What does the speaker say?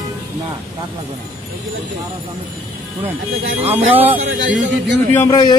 না, কাট লাগবে না। শুনেন, আমরা ডিউটি আমরা।